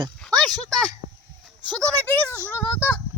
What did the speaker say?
ওই সুতা সুতো বেঁধে গেছে, সুতো তো।